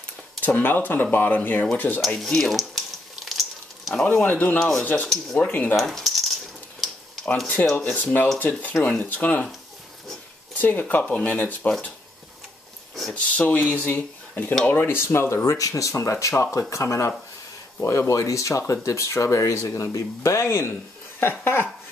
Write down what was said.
to melt on the bottom here, which is ideal. And all you want to do now is just keep working that until it's melted through, and it's going to take a couple minutes, but it's so easy, and you can already smell the richness from that chocolate coming up. Boy, oh boy, these chocolate dipped strawberries are going to be banging.